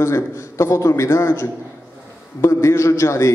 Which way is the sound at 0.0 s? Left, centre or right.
Left.